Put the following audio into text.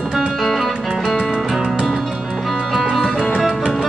(no speech)